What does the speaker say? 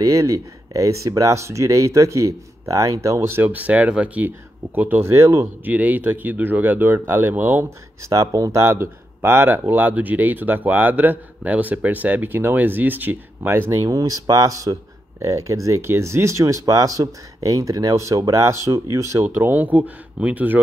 Ele é esse braço direito aqui, tá? Então você observa que o cotovelo direito aqui do jogador alemão está apontado para o lado direito da quadra, né? Você percebe que não existe mais nenhum espaço, quer dizer, que existe um espaço entre, né, o seu braço e o seu tronco. Muitos